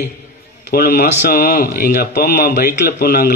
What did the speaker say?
போன மாதம் எங்கள் அப்பா அம்மா பைக்கில் போனாங்க.